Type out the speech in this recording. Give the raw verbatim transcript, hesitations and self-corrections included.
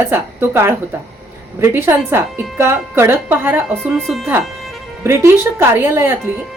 तो काळ होता. ब्रिटिशांचा इतका कडक पहारा असून सुद्धा ब्रिटिश कार्यालयातली.